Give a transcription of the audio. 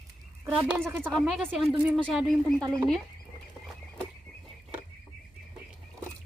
Grabe ang sakit sa kamay kasi ang dumi masyado yung pantalon niya.